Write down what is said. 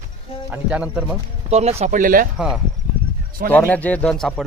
आणि त्यानंतर मग तोरण्यात सापडलेल्या तोरण्यात जे धन सापडलं.